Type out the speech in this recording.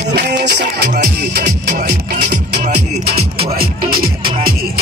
Por ahí, por ahí, por ahí, por ahí, por ahí.